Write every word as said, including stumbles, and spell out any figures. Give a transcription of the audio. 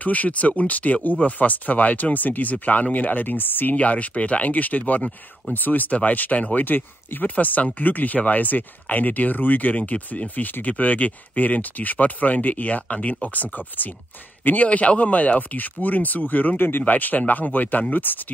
Naturschützer und der Oberforstverwaltung sind diese Planungen allerdings zehn Jahre später eingestellt worden und so ist der Weidstein heute, ich würde fast sagen glücklicherweise, einer der ruhigeren Gipfel im Fichtelgebirge, während die Sportfreunde eher an den Ochsenkopf ziehen. Wenn ihr euch auch einmal auf die Spurensuche rund um den Weidstein machen wollt, dann nutzt die